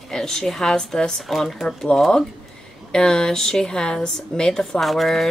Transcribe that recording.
And she has this on her blog. She has made the flowers.